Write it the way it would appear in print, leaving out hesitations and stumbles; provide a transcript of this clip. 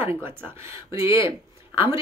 거죠. 우리 아무리.